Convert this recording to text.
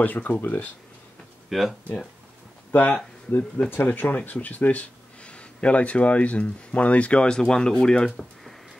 Always record with this. Yeah? Yeah. That, the Teletronix, which is this, the LA2As, and one of these guys, the Wonder Audio.